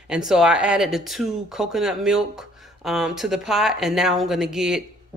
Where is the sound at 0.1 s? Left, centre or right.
Centre.